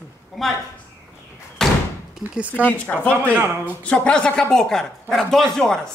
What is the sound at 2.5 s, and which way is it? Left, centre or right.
Speech, left.